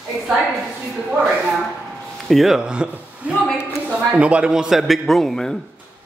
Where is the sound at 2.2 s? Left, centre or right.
Centre.